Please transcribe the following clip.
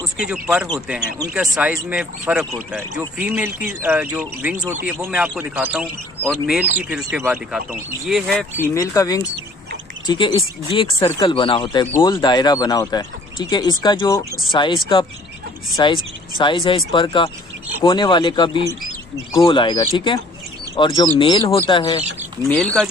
उसके जो पर होते हैं उनका साइज़ में फ़र्क होता है। जो फीमेल की जो विंग्स होती है वो मैं आपको दिखाता हूँ और मेल की फिर उसके बाद दिखाता हूँ। ये है फीमेल का विंग्स, ठीक है। ये एक सर्कल बना होता है, गोल दायरा बना होता है, ठीक है। इसका जो साइज़ है इस पर का, कोने वाले का भी गोल आएगा, ठीक है। और जो मेल होता है, मेल का।